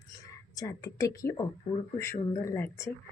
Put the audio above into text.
চারদিকটা কি অপূর্ব সুন্দর লাগছে।